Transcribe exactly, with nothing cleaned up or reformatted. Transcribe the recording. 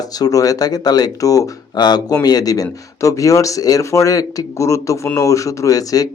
ছোটো হয়ে থাকে তাহলে একটু কমিয়ে দিবেন। তো ভিউয়ার্স, এরপরে একটি গুরুত্বপূর্ণ ওষুধ রয়েছে।